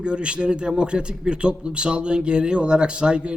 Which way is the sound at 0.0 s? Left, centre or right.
Centre.